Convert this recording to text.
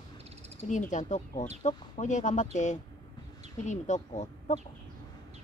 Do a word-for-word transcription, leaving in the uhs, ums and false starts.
クリームちゃんとことこ。おいで、頑張って。クリームとことこ。